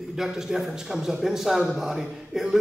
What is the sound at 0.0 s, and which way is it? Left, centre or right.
A man's voice, centre.